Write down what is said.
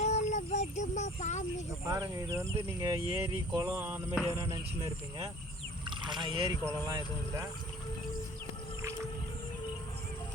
இங்க பாருங்க, இது வந்து நீங்கள் ஏரி குளம் அந்த மாதிரி எதனா நினச்சின்னு இருப்பீங்க. ஆனால் ஏரி குளம்லாம் எதுவும் இல்லை.